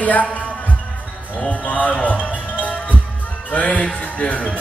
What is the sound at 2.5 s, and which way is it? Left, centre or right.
Music, left.